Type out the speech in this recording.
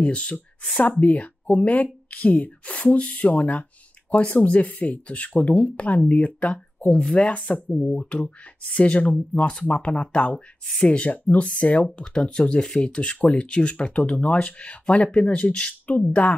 Isso, saber como é que funciona, quais são os efeitos quando um planeta conversa com o outro, seja no nosso mapa natal, seja no céu, portanto, seus efeitos coletivos para todos nós, vale a pena a gente estudar.